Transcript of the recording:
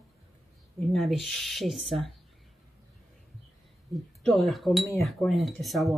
Es una belleza. Y todas las comidas con este sabor.